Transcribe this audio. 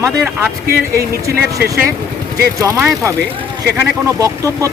আমাদের আজকের এই মিছিলের শেষে যে জমায়েত হবে সেখানে কোনো বক্তব্য।